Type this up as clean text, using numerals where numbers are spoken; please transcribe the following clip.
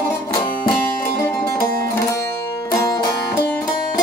(no speech)